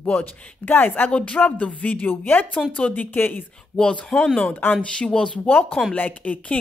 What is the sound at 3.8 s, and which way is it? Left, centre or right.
Speech, centre.